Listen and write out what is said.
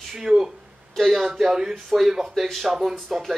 Tuyau, Kaya Interlude, Foyer Vortex, Charbon Instant.